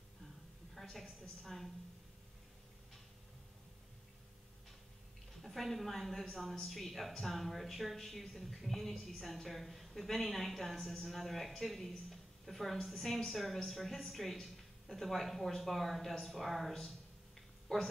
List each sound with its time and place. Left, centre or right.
0.7 s a woman's voice: centre
5.4 s speech: centre
17.7 s speech: centre